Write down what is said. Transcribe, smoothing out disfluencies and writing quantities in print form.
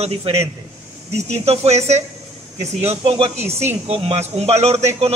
Diferente. Distinto fuese que si yo pongo aquí 5 más un valor desconocido.